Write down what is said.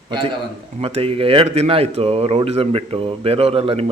ಯಾದವ್ ಅಂತ. ಮತ್ತು ಈಗ 2 ದಿನ ಆಯಿತು ರೌಡಿಸಮ್ ಬಿಟ್ಟು, ಬೇರೆಯವರೆಲ್ಲ ನಿಮ್ಮ.